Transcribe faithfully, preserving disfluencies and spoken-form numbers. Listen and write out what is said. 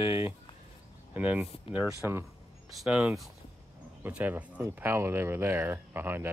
And then there's some stones, which I have a full pallet over there behind that.